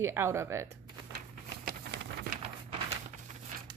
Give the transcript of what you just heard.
Out of it.